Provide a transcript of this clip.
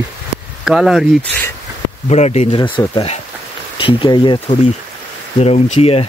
काला रीछ बड़ा डेंजरस होता है, ठीक है। ये थोड़ी ज़रा ऊंची है।